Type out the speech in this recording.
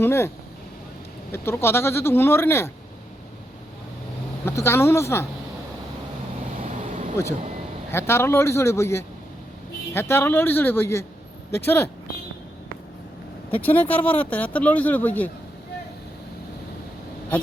শুনে এ তোর কথা কাছে তুই শুনর না, না তুই কান শুনস না? ওইছ হেতারও লড়ি চড়ে বইয়ে, হেতারও লড়ি চড়ে বইয়ে, দেখছো না? দেখছো না কারবার? হাতে হাতে লড়ি চড়ে বইয়ে।